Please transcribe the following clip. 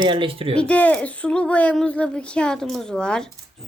Yerleştiriyoruz. Bir de sulu boyamızla bir kağıdımız var.